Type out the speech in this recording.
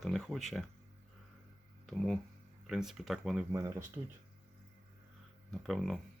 Не хоче. Тому, в принципі, так вони в мене ростуть. Напевно,